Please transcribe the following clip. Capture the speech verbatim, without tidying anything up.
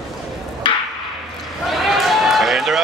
And they're